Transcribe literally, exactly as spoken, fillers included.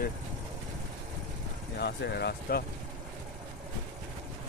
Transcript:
यहाँ से है रास्ता।